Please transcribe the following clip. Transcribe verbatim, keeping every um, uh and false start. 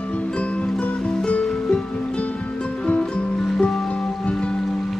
(no speech)